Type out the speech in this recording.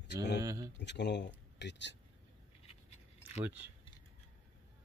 It's gonna beat. Which?